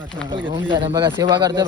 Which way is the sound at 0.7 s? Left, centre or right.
Centre.